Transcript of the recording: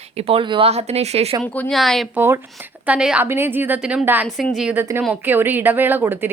ഇപ്പോൾ വിവാഹത്തിന് ശേഷം കുഞ്ഞായപ്പോൾ തന്റെ അഭിനയ ജീവിതത്തിനും ഡാൻസിങ് ജീവിതത്തിനും ഒക്കെ ഒരു ഇടവേള കൊടുത്തിരിക്കുകയാണ്.